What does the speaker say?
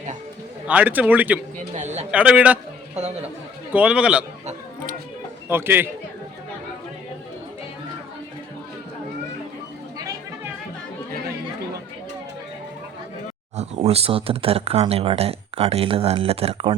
അടിച്ച് പൊളിക്കും. എവിടെ വീട്? കോതമംഗലം. ഓക്കെ. ഉത്സവത്തിന് തിരക്കാണ് ഇവിടെ. കടയിൽ നല്ല തിരക്കുണ്ട്.